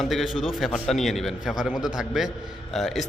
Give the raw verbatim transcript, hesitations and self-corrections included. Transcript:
থেকে শুধু পেপারটা নিয়ে নেবেন। পেপারের মধ্যে থাকবে।